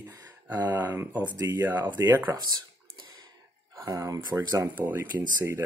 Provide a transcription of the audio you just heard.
of the aircrafts. For example, you can see